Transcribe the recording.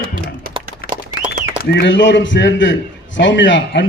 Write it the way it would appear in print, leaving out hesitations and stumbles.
நீங்கள் எல்லோரும் சேர்ந்து சௌமியா.